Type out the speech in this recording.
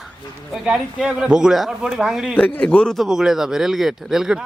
ওই গাড়িতে বগুড়া? বড়বড়ি ভাঙড়ি। গরু তো বগুড়া যাবে, রেলগেট।